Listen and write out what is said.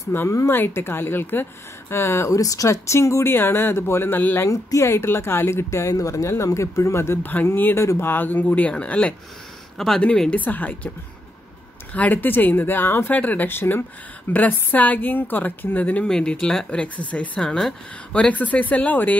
നന്നായിട്ട് കാലുകൾക്ക് ഒരു സ്ട്രെച്ചിങ് കൂടിയാണ്. അതുപോലെ നല്ല ലെങ്തി ആയിട്ടുള്ള കാല് കിട്ടുക എന്ന് പറഞ്ഞാൽ നമുക്ക് എപ്പോഴും അത് ഭംഗിയുടെ ഒരു ഭാഗം കൂടിയാണ് അല്ലേ? അപ്പോൾ അതിനു വേണ്ടി സഹായിക്കും. അടുത്ത് ചെയ്യുന്നത് ആം ഫാറ്റ് റിഡക്ഷനും ബ്രസ്റ്റ് സാഗിങ് കുറയ്ക്കുന്നതിനും വേണ്ടിയിട്ടുള്ള ഒരു എക്സസൈസാണ്. ഒരു എക്സസൈസ് അല്ല, ഒരേ